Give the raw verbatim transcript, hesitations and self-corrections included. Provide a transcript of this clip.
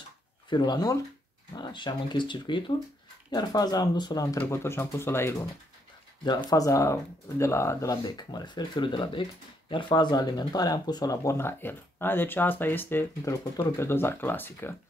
Firul la nul, da? Și am închis circuitul, iar faza am dus-o la întrerupător și am pus-o la L unu. De la faza de la, de la bec, mă refer, firul de la bec, iar faza alimentare am pus-o la borna L. Da? Deci asta este întrerupătorul pe doza clasică.